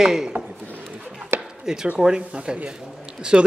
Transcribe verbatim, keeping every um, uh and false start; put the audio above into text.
It's recording? Okay. Yeah. So.